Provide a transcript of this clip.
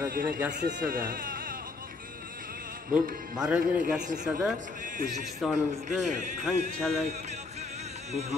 Borodino gostinitsada, bu Borodino gostinitsada O'zbekistonimizda qanchalik.